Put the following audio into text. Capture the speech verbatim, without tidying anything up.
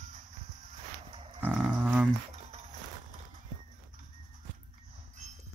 Um.